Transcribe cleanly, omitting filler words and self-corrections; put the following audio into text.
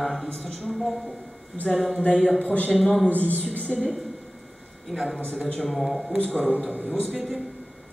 Istočnom bloku. Nous allons d'ailleurs prochainement nous y succéder. I nadamo se da ćemo uskoro u tome i uspjeti.